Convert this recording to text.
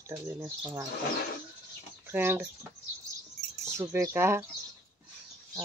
दिनेश भगवान का। फ्रेंड, सुबह का।